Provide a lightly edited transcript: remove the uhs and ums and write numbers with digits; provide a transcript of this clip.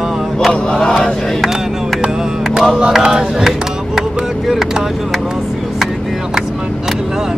والله راجعين، أنا وياك والله راجعين. أبو بكر تاج راسي وسيدي عثمان أغلى.